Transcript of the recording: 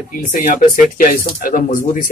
कील से यहाँ पे सेट किया इसको एकदम मजबूती से।